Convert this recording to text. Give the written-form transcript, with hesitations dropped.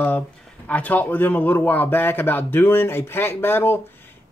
I talked with them a little while back about doing a pack battle.